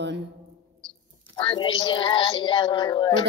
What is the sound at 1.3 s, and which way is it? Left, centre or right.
A woman's voice, centre.